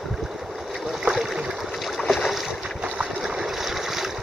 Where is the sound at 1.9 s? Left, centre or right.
Centre.